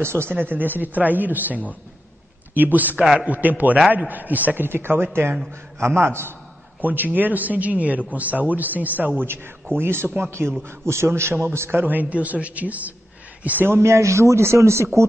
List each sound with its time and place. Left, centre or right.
0.0 s a man's voice: right
6.8 s speech: right
9.2 s a man's voice: right
11.8 s speech: right
13.7 s a man's voice: right